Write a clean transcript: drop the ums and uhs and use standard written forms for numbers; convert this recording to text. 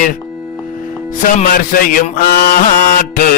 சமர் செய்யும் ஆற்றல்.